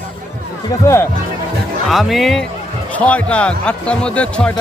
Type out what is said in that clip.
ঠিক আছে, আমি 6টা 8টার মধ্যে 6টা।